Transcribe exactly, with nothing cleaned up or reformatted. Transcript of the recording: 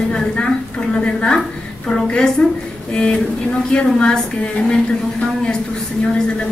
Legalidad, por la verdad, por lo que es, eh, y no quiero más que me interrumpan estos señores de la.